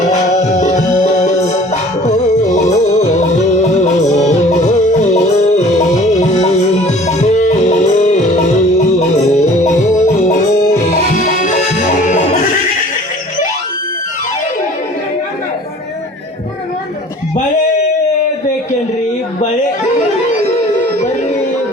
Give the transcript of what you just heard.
ಬಳೆ ಬೇಕೇನ್ರಿ ಬಳೆ? ಬರ್ರಿ.